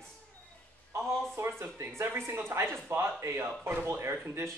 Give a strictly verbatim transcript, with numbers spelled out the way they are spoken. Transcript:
All sorts of things. Every single time. I just bought a uh, portable air conditioner.